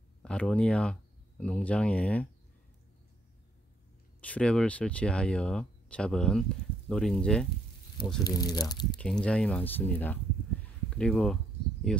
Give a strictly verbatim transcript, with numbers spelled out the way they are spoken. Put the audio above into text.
아로니아 농장에 추랩을 설치하여 잡은 노린재 모습입니다. 굉장히 많습니다. 그리고 이